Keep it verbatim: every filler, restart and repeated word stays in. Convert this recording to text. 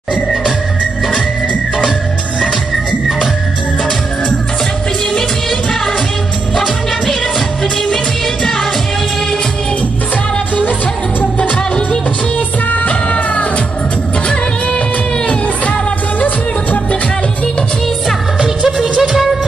सपने में मिलता है ओ मुन्ना मेरा, सपने में मिलता है। सारा दिन सड़कों पे खाली रिक्शे सा, सारा दिन सड़कों पे खाली रिक्शे सा, पीछे पीछे चलता।